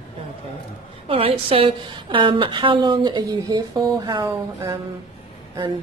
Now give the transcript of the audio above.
Okay. All right. So, how long are you here for? And